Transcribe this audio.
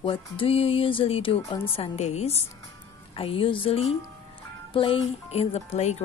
What do you usually do on Sundays? I usually play in the playground.